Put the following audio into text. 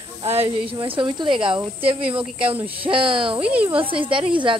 Ai, gente, mas foi muito legal. Teve um irmão que caiu no chão. Ih, vocês deram risada.